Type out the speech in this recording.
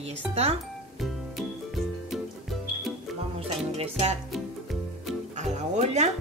Ahí está. Vamos a ingresar a la olla.